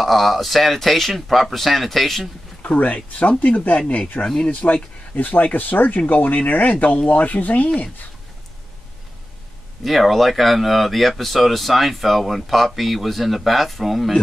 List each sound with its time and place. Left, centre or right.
0.0 s speech: centre
2.6 s speech: left
9.8 s speech: centre